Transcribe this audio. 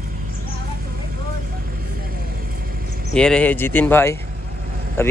ये रहे जितिन भाई। अभी।